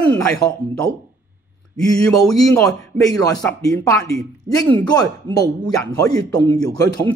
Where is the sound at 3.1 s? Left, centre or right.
Centre.